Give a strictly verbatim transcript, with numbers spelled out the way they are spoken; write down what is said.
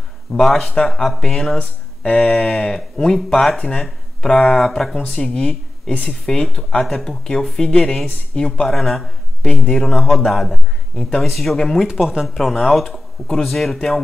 Basta apenas é, um empate, né, para conseguir esse feito, até porque o Figueirense e o Paraná perderam na rodada. Então esse jogo é muito importante para o Náutico. O Cruzeiro tem